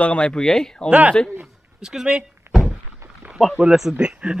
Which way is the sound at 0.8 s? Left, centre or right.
Right.